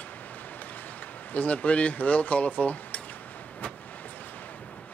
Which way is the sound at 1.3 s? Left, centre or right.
Left.